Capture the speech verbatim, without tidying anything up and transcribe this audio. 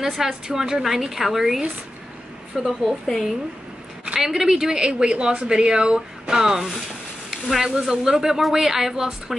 This has two hundred ninety calories for the whole thing. I am gonna be doing a weight loss video um, when I lose a little bit more weight. I have lost twenty.